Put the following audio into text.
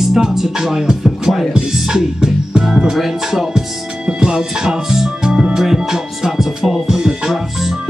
Start to dry off and quietly speak. The rain stops, the clouds pass, the raindrops start to fall from the grass.